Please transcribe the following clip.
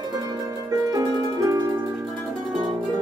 (no speech)